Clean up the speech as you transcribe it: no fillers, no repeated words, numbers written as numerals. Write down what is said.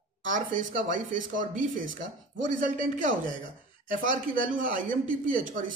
R phase का, Y phase का और बी फेज का, वो रिजल्टेंट क्या हो जाएगा? FR की वैल्यू है IMTPH और।